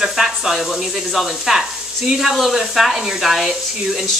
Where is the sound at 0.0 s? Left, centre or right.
Centre.